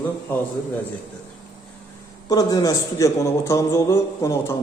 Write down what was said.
Hazır vəziyyətdədir. Burada demək studiya qonaq otağımız oldu. Qonaq otağımız.